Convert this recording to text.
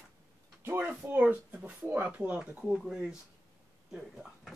Jordan 4s, and before I pull out the cool grays, there we go.